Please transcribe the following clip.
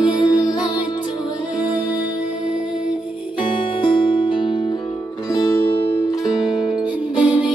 Light the way. And baby.